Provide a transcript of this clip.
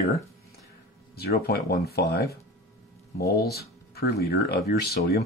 Here, 0.15 moles per liter of your sodium.